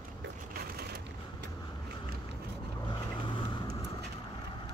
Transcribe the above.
(no speech)